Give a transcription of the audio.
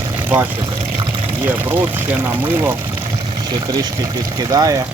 Бачите, є бруд, ще намило, ще трішки підкидає.